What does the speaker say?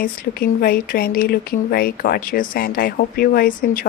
Looking very trendy, looking very gorgeous, and I hope you guys enjoy.